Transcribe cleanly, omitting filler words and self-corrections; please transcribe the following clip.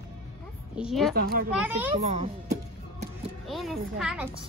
Yeah. It's 106 long. And it's kind of.